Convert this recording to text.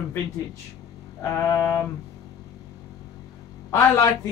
Vintage. I like the